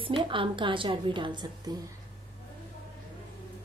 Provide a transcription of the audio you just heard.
इसमें आम का अचार भी डाल सकते हैं।